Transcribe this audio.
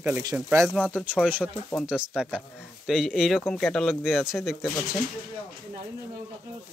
Collection, price মাত্র 650 টাকা। তো এইরকম ক্যাটালগ দিয়ে আছে, দেখতে পাচ্ছেন।